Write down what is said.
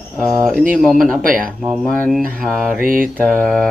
Ini momen apa ya? Momen hari.